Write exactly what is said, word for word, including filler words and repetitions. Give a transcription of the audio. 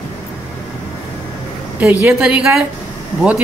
ये तरीका है बहुत ही।